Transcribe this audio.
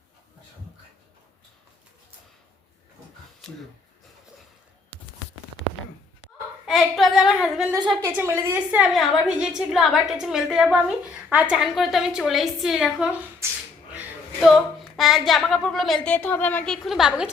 একটু আগে আমার হাজব্যান্ড সব কেচে মেলে দিয়ে এসেছে, আমি আবার ভিজিয়েছি এগুলো, আবার কেচে মেলতে যাবো আমি। আর চান করে তো আমি চলে এসেছি, দেখো। তো জামা কাপড়গুলো মেলতে যেতে হবে আমাকে এক্ষুনি, বাবুকে।